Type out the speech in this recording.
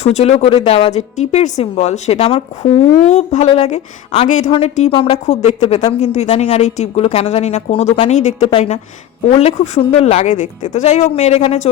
ছুঁচলো করে দেওয়া যে টিপের সিম্বল, সেটা আমার খুব ভালো লাগে। আগে এই ধরনের টিপ আমরা খুব দেখতে পেতাম, কিন্তু ইদানিং আর এই টিপগুলো কেন জানি না কোনো দোকানেই দেখতে পাই না। পরলে খুব সুন্দর লাগে দেখতে। তো যাই হোক, মেয়ের এখানে।